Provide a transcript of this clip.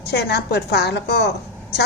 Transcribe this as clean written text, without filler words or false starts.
แช่น้ำเปิดฝาแล้วก็เช้า